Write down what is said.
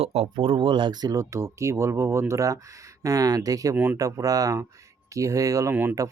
অপূর্ব লাগছিল। তো কি বলবো বন্ধুরা, হ্যাঁ দেখে মনটা পুরা কি হয়ে গেল, মনটা।